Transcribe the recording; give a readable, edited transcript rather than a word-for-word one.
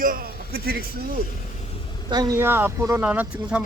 아크테릭스. 짱이야, 앞으로 나는 등산.